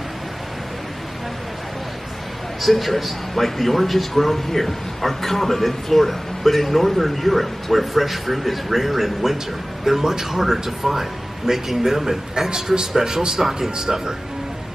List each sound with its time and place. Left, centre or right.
2.6 s a man's voice: centre